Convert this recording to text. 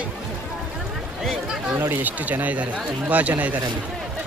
ಅಲ್ಲಿ ನೋಡಿ ಎಷ್ಟು ಜನ ಇದ್ದಾರೆ, ತುಂಬ ಜನ ಇದ್ದಾರೆ ಅಲ್ಲಿ.